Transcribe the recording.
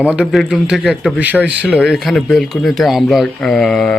আমাদের বেডরুম থেকে একটা বিষয় ছিল, এখানে বেলকনিতে আমরা